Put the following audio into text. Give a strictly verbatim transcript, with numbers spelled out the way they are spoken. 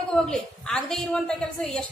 ಹೋಗ್ಲಿ, ಆಗದೆ ಇರುವಂತ ಕೆಲಸ.